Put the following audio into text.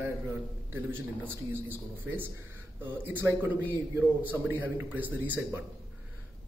Television industry is going to face. It's like going to be, somebody having to press the reset button.